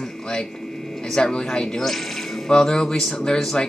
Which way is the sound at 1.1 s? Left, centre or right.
Centre.